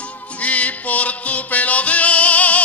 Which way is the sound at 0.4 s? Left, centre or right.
Left.